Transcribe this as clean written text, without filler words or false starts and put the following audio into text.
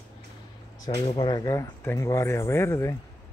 Salgo para acá, tengo área verde.